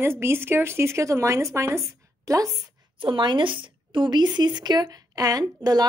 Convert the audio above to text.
B square c square, so minus minus plus, so minus 2bc square, and the